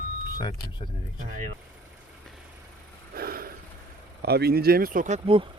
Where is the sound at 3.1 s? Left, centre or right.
Right.